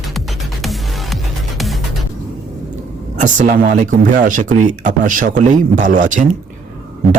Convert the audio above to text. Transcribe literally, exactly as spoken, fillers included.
আসসালামু আলাইকুম ভিউয়ার, আশা করি আপনারা সকলেই ভালো আছেন।